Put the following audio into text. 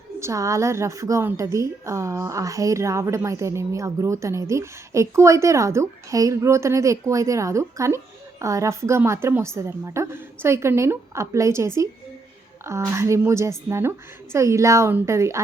చాలా రఫ్గా ఉంటుంది. ఆ హెయిర్ రావడం అయితేనేమి, ఆ గ్రోత్ అనేది ఎక్కువైతే రాదు, హెయిర్ గ్రోత్ అనేది ఎక్కువ అయితే రాదు, కానీ రఫ్గా మాత్రం వస్తుంది అనమాట. సో ఇక్కడ నేను అప్లై చేసి రిమూవ్ చేస్తున్నాను. సో ఇలా ఉంటుంది.